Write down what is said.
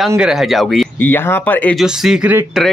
दंग रह जाओगे। यहाँ पर ये जो सीक्रेट ट्रैक।